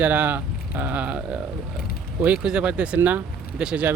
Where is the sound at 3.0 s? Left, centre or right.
Right.